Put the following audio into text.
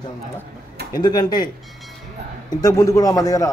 ఎందుకంటే ఇంతకుముందు కూడా మా దగ్గర.